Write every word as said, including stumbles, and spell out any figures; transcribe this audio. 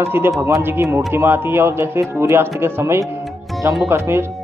सीधे भगवान जी की मूर्ति में आती है और जैसे सूर्यास्त के समय जम्मू कश्मीर।